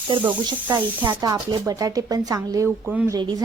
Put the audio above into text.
तर बघू शकता, इथे आता आपले बटाटे पण चांगले उकळून रेडी.